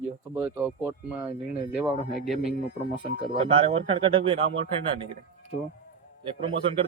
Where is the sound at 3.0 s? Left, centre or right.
Centre.